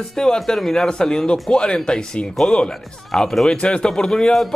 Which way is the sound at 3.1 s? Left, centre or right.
Centre.